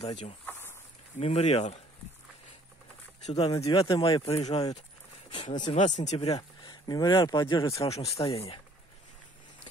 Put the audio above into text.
Дойдем. Мемориал. Сюда на 9 мая приезжают, на 17 сентября. Мемориал поддерживается в хорошем состоянии.